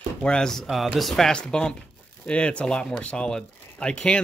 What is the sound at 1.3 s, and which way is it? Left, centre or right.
Speech, centre.